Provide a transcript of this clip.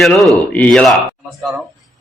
ఇలా. నమస్కారం.